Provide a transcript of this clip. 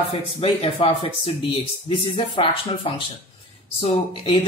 Of x by f of x dx. This is a fractional function. So either